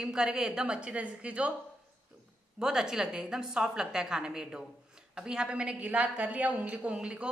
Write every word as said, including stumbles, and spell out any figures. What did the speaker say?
करेंगे एकदम अच्छी तरह से, जो बहुत अच्छी लगती है, एकदम सॉफ्ट लगता है खाने में ये डो। अभी यहाँ पे मैंने गीला कर लिया उंगली को उंगली को।